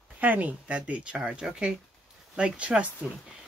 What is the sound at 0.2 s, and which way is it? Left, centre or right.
Speech, right.